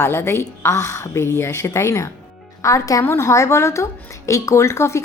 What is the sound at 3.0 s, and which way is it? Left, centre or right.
A woman's voice, left.